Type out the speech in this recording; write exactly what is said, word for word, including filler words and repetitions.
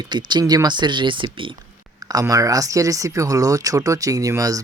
একটি চিংড়ি মাছের রেসিপি। আমার আজকের রেসিপি হলো ছোট চিংড়ি মাছ।